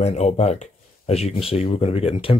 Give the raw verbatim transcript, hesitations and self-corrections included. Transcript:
Or back. As you can see, we're gonna be getting ten.